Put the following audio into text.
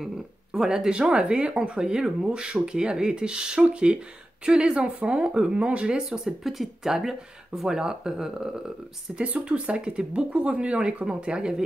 Voilà, des gens avaient employé le mot choqué, avaient été choqués que les enfants mangeaient sur cette petite table. Voilà, c'était surtout ça qui était beaucoup revenu dans les commentaires. Il y avait